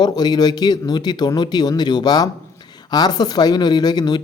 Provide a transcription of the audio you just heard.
ഒരു കിലോയ്ക്ക് 191 രൂപ. RSS 5-ന് ഒരു കിലോയ്ക്ക്.